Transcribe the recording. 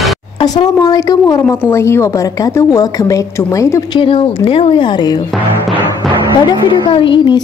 Assalamualaikum warahmatullahi wabarakatuh. Welcome back to my YouTube channel, Nelly Arif. Pada video kali ini